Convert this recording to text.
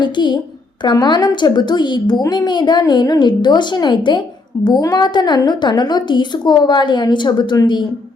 ప్రమాణం చెబుతూ ఈ భూమి మీద నేను నిర్దోషినైతే భూమాత నన్ను తనలో తీసుకోవాలి అని చెబుతుంది.